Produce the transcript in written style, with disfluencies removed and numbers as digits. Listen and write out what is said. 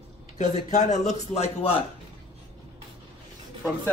Because it kind of looks like what? From